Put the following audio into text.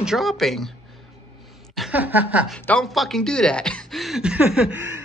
Dropping. Don't fucking do that.